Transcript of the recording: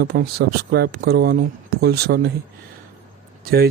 પણ સબસ્ક્રાઈબ કરવાનું ભૂલશો નહીં. જય.